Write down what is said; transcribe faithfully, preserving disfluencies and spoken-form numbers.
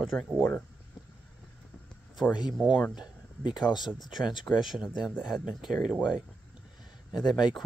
Drink water. For he mourned because of the transgression of them that had been carried away. And they made